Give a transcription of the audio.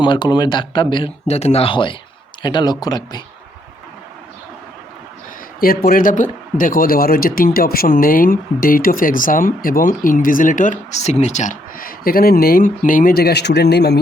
তোমার কলমের দাগটা বের যাতে না হয়, এটা লক্ষ্য রাখবে। এরপরের ধাপে দেখো দেওয়া রয়েছে তিনটে option, name, date of exam এবং ইনভিজিলেটর সিগনেচার। এখানে নেমের জায়গায় স্টুডেন্ট নেম আমি।